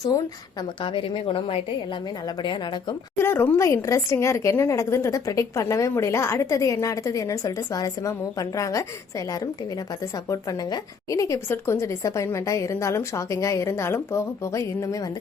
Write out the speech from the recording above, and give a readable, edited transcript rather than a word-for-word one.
சூன் நம்ம காவேரியுமே குணமாயிட்டு எல்லாமே நல்லபடியாக நடக்கும். இதில் ரொம்ப இன்ட்ரெஸ்டிங்காக இருக்குது. என்ன நடக்குதுன்றதை ப்ரெடிக்ட் பண்ணவே முடியல. அடுத்தது என்ன அடுத்தது என்னன்னு சொல்லிட்டு சுவாரஸ்யமாக மூவ் பண்ணுறாங்க. ஸோ எல்லாரும் டிவியில் பார்த்து சப்போர்ட் பண்ணுங்க. இன்னைக்கு எபிசோட் கொஞ்சம் டிசப்பாயின்மெண்ட்டாக இருந்தாலும் ஷாக்கிங்காக இருந்தாலும் போக போக இன்னுமே வந்து